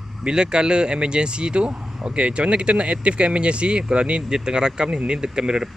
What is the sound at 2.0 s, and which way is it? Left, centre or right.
Speech, right.